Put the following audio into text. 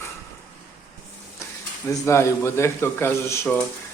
Не знаю, бо дехто каже, що.